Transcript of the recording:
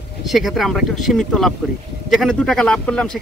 সেক্ষেত্রে আমরা একটু সীমিত লাভ করি। যেখানে 2 টাকা লাভ করলাম।